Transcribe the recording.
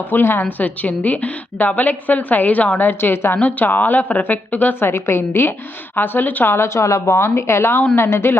Full hands వచ్చింది. XXL size order చేశాను. చాలా పర్ఫెక్ట్గా సరిపోయింది. అసలు చాలా చాలా బాగుంది. ఎలా ఉందనేది.